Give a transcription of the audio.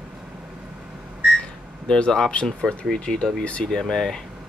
There's an option for 3G WCDMA.